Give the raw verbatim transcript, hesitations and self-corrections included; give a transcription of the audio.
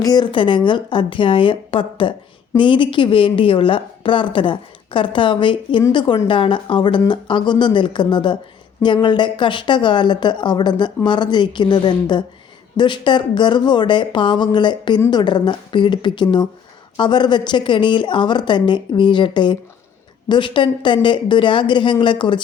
സങ്കീർത്തനങ്ങൾ അധ്യായം പത്ത്. നീതിക്കു വേണ്ടിയുള്ള പ്രാർത്ഥന. കർത്താവെ, എന്തുകൊണ്ടാണ് അവിടുന്ന് അകന്നു നിൽക്കുന്നത്? ഞങ്ങളുടെ കഷ്ടകാലത്ത് അവിടുന്ന് മറഞ്ഞിരിക്കുന്നതെന്ത്? ദുഷ്ടർ ഗർവോടെ പാവങ്ങളെ പിന്തുടർന്ന് പീഡിപ്പിക്കുന്നു. അവർ വെച്ച കെണിയിൽ അവർ തന്നെ വീഴട്ടെ. ദുഷ്ടൻ തന്റെ ദുരാഗ്രഹങ്ങളെക്കുറിച്ച്.